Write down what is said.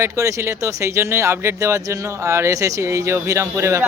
করেছিলে, তো সেই জন্যই আপডেট দেওয়ার জন্য আর এসেছি এই যে অভিরামপুরে।